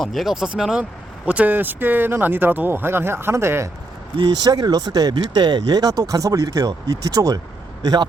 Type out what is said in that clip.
얘가 없었으면은 어째 쉽게는 아니더라도 하여간 하는데 이 시야기를 넣었을 때 밀 때 얘가 또 간섭을 일으켜요. 이 뒤쪽을. 이 앞.